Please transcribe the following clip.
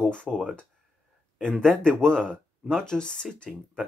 Go forward. And that they were not just sitting, but